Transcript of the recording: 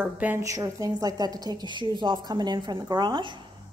Or bench or things like that to take your shoes off coming in from the garage.